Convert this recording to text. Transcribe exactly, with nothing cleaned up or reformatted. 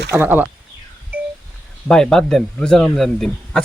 আবার আবার। ভাই বাদ দেন, রোজা রমজান দিন।